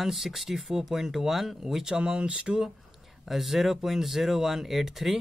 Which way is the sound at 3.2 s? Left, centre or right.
Centre.